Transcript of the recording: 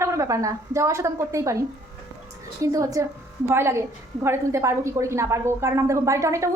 কোনো ব্যাপার না, যাওয়া আসা তো আমি করতেই পারি, কিন্তু হচ্ছে ভয় লাগে ঘরে তুলতে পারবো কি করে কি না পারবো, কারণ আমাদের বাড়িটা অনেকটা।